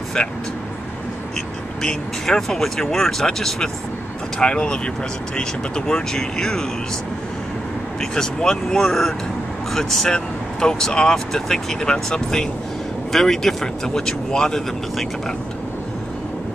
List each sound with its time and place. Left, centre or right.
1.8 s speech: centre
8.0 s speech: centre